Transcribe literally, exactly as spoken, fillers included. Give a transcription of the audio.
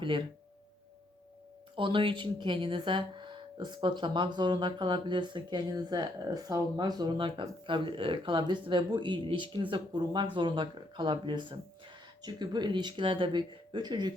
Onun için kendinize ispatlamak zorunda kalabilirsin, kendinize savunmak zorunda kalabilirsin ve bu ilişkinizi korumak zorunda kalabilirsin. Çünkü bu ilişkilerde bir üçüncü.